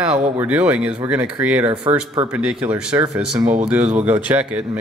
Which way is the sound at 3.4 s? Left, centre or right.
Right.